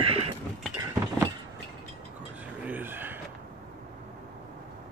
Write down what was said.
Of course, here it is.